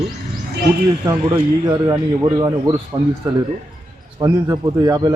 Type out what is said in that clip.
పూర్తి చేసినా కూడా ఈ గారు కానీ ఎవరు కానీ ఎవరు స్పందిస్తలేరు. స్పందించకపోతే 50.